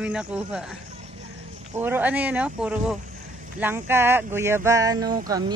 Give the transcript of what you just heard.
Nakuha. Puro ano yun, no? Puro langka, guyabano, kami.